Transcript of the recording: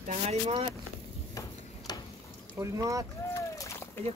টাঙারি মাছ, শোল মাছ, এই যে।